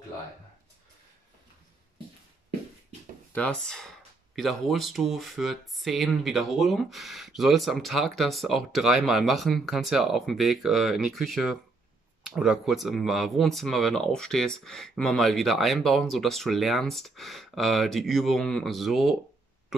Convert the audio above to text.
Line. Das wiederholst du für 10 Wiederholungen. Du sollst am Tag das auch dreimal machen. Kannst ja auf dem Weg in die Küche oder kurz im Wohnzimmer, wenn du aufstehst, immer mal wieder einbauen, sodass du lernst, die Übungen so